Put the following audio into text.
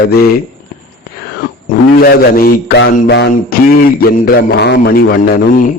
உள்ளதனை காண்பான் கீழ் என்ற மாமணிவண்ணனும்.